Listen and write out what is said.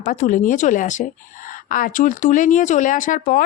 তুলে নিয়ে চলে আসে। আর তুলে নিয়ে চলে আসার পর।